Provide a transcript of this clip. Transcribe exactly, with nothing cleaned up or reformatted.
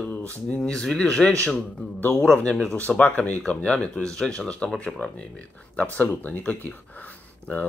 низвели женщин до уровня между собаками и камнями. То есть женщина же там вообще прав не имеет. Абсолютно никаких.